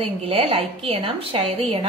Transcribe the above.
എങ്കിൽ ലൈക്ക് ചെയ്യണം, ഷെയർ ചെയ്യണം.